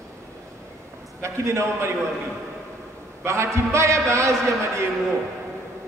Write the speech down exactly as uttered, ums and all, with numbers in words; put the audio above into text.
Lakini naomba niwaambie, bahati mbaya baadhi ya ma D M O.